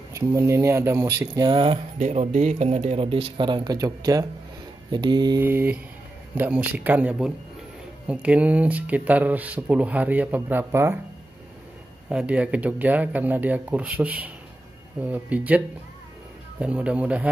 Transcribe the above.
Cuman ini ada musiknya Dek Rodi, karena Dek Rodi sekarang ke Jogja, jadi tidak musikan ya Bun. Mungkin sekitar 10 hari apa berapa dia ke Jogja karena dia kursus pijet, dan mudah-mudahan.